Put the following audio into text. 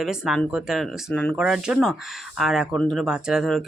স্নান করার জন্য। আর এখন ধরো বাচ্চারা ধরো।